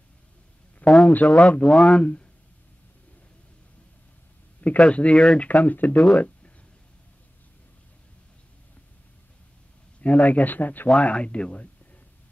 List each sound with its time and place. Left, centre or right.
1.0 s speech: left
4.6 s speech: left
5.5 s speech: left
6.1 s a sound: left
9.9 s speech: left
10.9 s speech: left